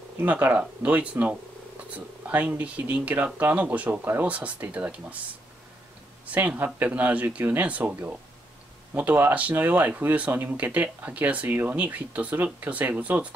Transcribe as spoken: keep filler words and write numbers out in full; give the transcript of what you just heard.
今からドイツの靴ハインリッヒ・ディンケラッカーのご紹介をさせていただきます。せんはっぴゃくななじゅうきゅうねん創業。元は足の弱い富裕層に向けて履きやすいようにフィットする虚勢靴を作